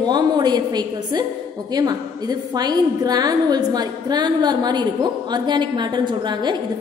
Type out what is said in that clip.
வார்மோடைய ficus. ஓகேமா, இது fine granules மாதிரி, கிரானுலார் மாதிரி இருக்கும். ஆர்கானிக் மேட்டர்னு சொல்றாங்க. இது.